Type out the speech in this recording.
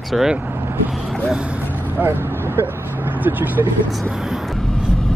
Right? Yeah. All right. Did you say this?